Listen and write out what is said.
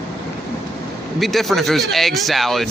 It'd be different if it was egg salad.